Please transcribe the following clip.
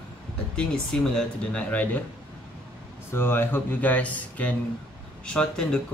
I think it's similar to the Nightrider. So I hope you guys can shorten the